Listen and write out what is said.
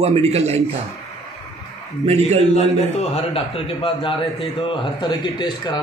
हुआ medical line का? Medical line में तो हर डॉक्टर के पास जा रहे थे तो हर तरह की टेस्ट करा।